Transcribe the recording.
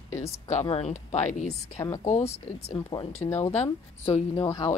is governed by these chemicals. It's important to know them so you know how